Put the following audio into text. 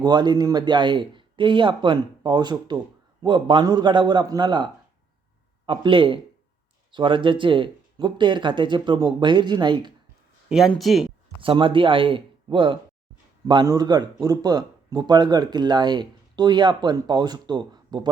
गुहालेणीमध्ये आहे, तेही आपण पाहू शकतो. व बाणूरगडावर आपणाला आपले स्वराज्याचे गुप्तहेर खात्याचे प्रमुख बहिर्जी नाईक यांची समाधी आहे व बाणूरगड उर्फ भूपाळगड किल्ला आहे, तोही आपण पाहू शकतो. भूपाळ.